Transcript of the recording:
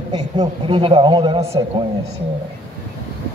Perdeu o trilho da onda na sequência.